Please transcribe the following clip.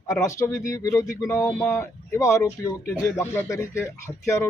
આ રાષ્ટ્રવિધિ વિરોધી ગુનાઓમાં એવા આરોપીઓ કે જે દાખલા તરીકે હથિયારો.